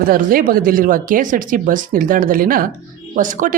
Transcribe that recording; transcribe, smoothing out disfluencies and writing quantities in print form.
ಹೃದಯ ಭಾಗದಲ್ಲಿರುವ KSRTC bus ನಿಲ್ದಾಣದಲ್ಲಿನ Hosakote.